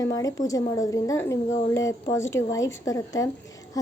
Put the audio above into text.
ಮಾಡಿ ಪೂಜೆ ಮಾಡೋದ್ರಿಂದ ನಿಮ್ಗೆ ಒಳ್ಳೆ ಪಾಸಿಟಿವ್ ವೈಬ್ಸ್ ಬರುತ್ತೆ.